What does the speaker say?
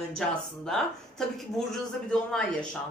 Önce aslında. Tabii ki burcunuzda bir dolunay yaşandı.